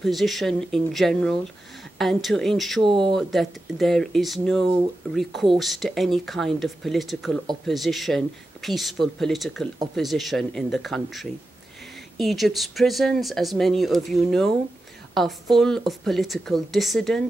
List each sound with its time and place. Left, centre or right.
0.0 s speech: centre
2.8 s speech: centre
3.2 s speech: centre
15.6 s speech: centre